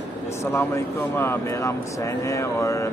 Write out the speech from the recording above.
अस्सलाम वालेकुम, मेरा नाम हुसैन है और।